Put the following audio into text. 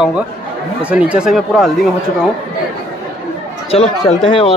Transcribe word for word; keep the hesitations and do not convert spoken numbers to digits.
आऊँगा। जैसे नीचे से मैं पूरा हल्दी में हो चुका हूँ। चलो चलते हैं। और।